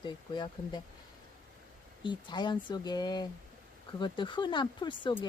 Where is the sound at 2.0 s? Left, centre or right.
Centre.